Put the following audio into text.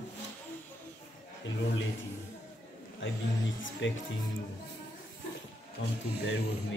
Hello, lady. I've been expecting you. Come to bed with me.